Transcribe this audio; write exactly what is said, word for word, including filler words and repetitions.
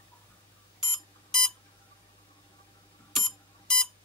(no speech)